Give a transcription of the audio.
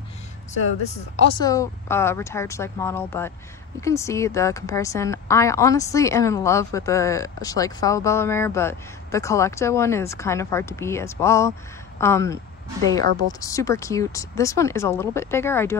So this is also a retired Schleich model, but you can see the comparison. I honestly am in love with the Schleich Falabella mare, but the Collecta one is kind of hard to beat as well. They are both super cute. This one is a little bit bigger. I do